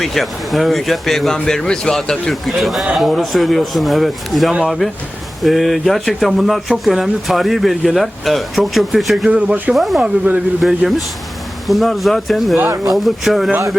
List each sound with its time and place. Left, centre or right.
0.0 s speech: centre
2.3 s speech: centre
9.3 s speech: right
9.7 s speech: centre
10.0 s speech: right
10.6 s speech: centre
12.6 s speech: right
12.9 s speech: centre